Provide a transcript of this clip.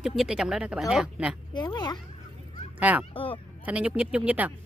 Nhúc nhích ở trong đó đó các bạn thấy không? Nè. Ghê quá vậy. Thấy không? Ừ. Thấy nó nhúc nhích nhúc nhích không?